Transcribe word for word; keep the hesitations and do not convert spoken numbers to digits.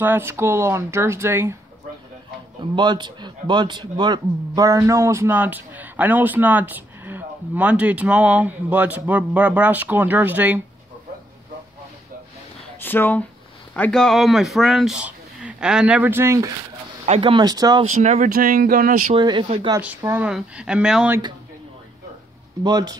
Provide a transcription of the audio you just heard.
I have school on Thursday, but but but but I know it's not. I know it's not Monday tomorrow, but but but, but I have school on Thursday. So I got all my friends and everything. I got my stuffs and everything. I'm not sure if I got Sperm and Malik, but.